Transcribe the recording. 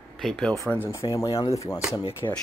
PayPal friends and family on it if you want to send me a cash.